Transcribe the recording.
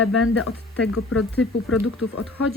Będę od tego typu produktów odchodzić.